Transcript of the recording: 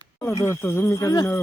ચાલો દોસ્તો, ઝૂમી કરીને.